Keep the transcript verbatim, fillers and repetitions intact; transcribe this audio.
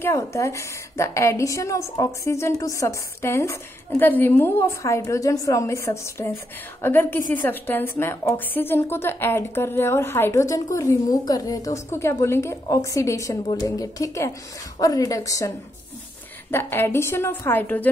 क्या होता है? The addition of oxygen to substance and the remove of hydrogen from a substance. अगर किसी सब्सटेंस में ऑक्सीजन को तो ऐड कर रहे हैं और हाइड्रोजन को रिमूव कर रहे हैं तो उसको क्या बोलेंगे? ऑक्सीडेशन बोलेंगे, ठीक है। और reduction, the addition of hydrogen.